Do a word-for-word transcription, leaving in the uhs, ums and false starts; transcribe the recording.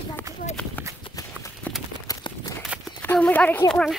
Oh my god, I can't run.